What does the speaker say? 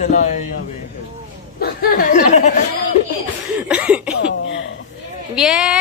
Bien.